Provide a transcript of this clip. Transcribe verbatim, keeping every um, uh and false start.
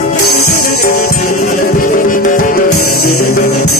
(no speech)